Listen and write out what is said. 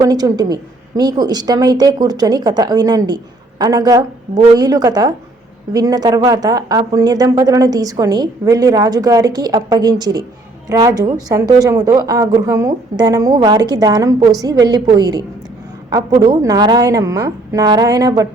చుంటిమి. మీకు ఇష్టమైతే కూర్చొని కథ వినండి అనగా బోయిలు కథ విన్న తర్వాత ఆ పుణ్యదంపతులను తీసుకొని వెళ్ళి రాజుగారికి అప్పగించిరి. రాజు సంతోషముతో ఆ గృహము ధనము వారికి దానం పోసి వెళ్ళిపోయిరి. అప్పుడు నారాయణమ్మ నారాయణ భట్టు.